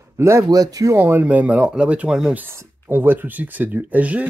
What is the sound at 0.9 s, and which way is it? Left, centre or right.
Speech, right.